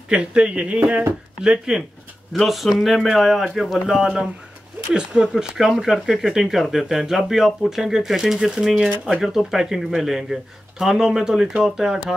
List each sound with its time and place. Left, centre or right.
0.1 s speech: centre
1.4 s speech: centre
2.3 s speech: centre